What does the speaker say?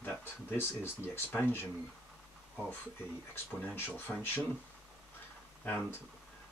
That this is the expansion of a exponential function, and